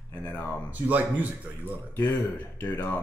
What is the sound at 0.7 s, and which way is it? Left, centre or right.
Speech, right.